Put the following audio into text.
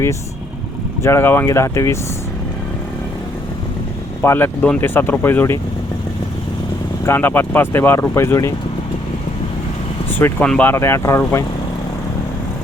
20, जळगाव वांगी 10 ते 20, पालक 2 ते 7 रुपये जोडी, कांदा पात 5 ते 12 रुपये जोडी, स्वीटकॉर्न 12 ते 18 रुपये.